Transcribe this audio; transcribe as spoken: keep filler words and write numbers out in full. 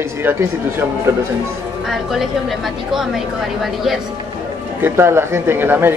¿A qué institución representas? Al Colegio Emblemático Américo Garibaldi Jersey. ¿Qué tal la gente en el Américo?